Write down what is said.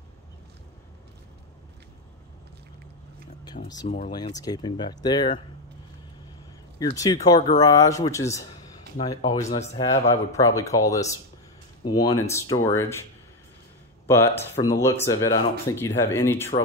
Kind of some more landscaping back there. Your two-car garage, which is always nice to have. I would probably call this one in storage, but from the looks of it, I don't think you'd have any trouble.